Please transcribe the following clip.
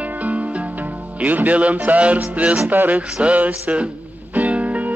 И в белом царстве старых сосен.